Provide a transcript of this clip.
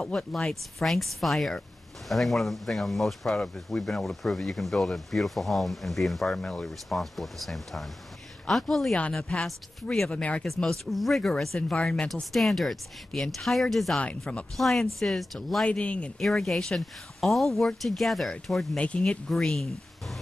What lights Frank's fire. I think one of the things I'm most proud of is we've been able to prove that you can build a beautiful home and be environmentally responsible at the same time. Aqualiana passed 3 of America's most rigorous environmental standards. The entire design, from appliances to lighting and irrigation, all work together toward making it green.